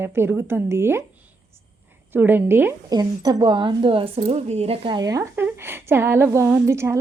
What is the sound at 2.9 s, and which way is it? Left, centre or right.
Speech, right.